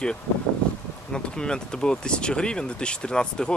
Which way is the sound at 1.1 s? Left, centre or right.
Centre.